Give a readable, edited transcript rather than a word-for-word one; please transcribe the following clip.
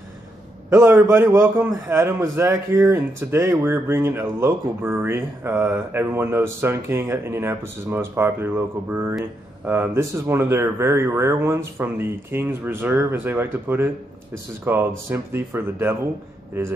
Hello everybody, welcome. Adam with Zach here, and today we're bringing a local brewery. Everyone knows Sun King, Indianapolis' most popular local brewery. This is one of their very rare ones from the King's Reserve, as they like to put it. This is called Sympathy for the Devil. It is a